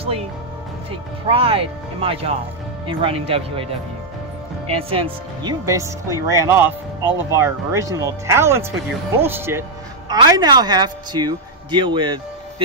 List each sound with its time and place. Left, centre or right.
1.2 s speech: right
4.6 s speech: right